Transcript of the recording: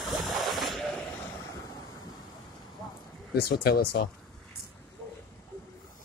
This will tell us all.